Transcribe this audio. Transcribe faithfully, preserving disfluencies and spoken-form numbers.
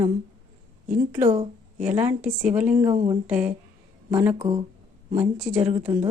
ఇంట్లో ఎలాంటి శివలింగం ఉంటే మనకు మంచి జరుగుతుందో.